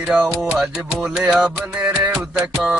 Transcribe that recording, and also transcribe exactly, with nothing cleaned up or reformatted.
ओ अज बोलिया बनेरे उत्ते कां।